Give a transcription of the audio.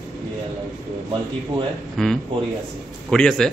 ये लाइक मल्टीपू है, कोरिया से। कोरिया से।